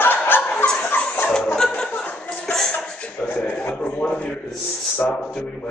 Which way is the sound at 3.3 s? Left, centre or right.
Left.